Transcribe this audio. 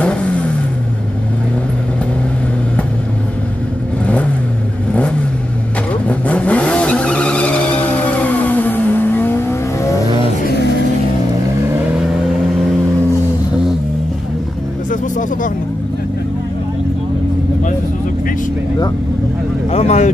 Das musst du auch so machen. Weil es so quietscht. Ja. Aber mal.